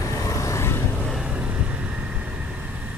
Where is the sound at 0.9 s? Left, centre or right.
Centre.